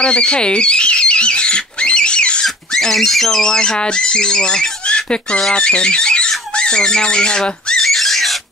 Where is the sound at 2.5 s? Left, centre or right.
Centre.